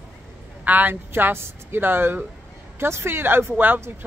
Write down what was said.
And just, you know, just feeling overwhelmed in